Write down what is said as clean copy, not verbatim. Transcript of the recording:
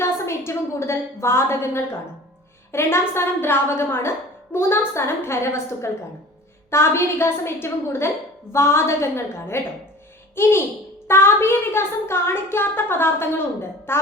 വികാസം ഏറ്റവും കൂടുതൽ വാതകങ്ങൾക്കാണ്. രണ്ടാം സ്ഥാനം ദ്രാവകമാണ്. മൂന്നാം സ്ഥാനം ഖരവസ്തുക്കൾക്കാണ്. താപീയ വികാസം ഏറ്റവും കൂടുതൽ വാതകങ്ങൾക്കാണ് കേട്ടോ. ഇനി താപീയ വികാസം കാണിക്കാത്ത പദാർത്ഥങ്ങളുണ്ട്.